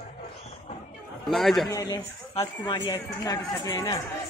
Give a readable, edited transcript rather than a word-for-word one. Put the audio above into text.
ल आइज। हामी अहिले राजकुमारी आइपुग्न आँटिसक्यो होइन।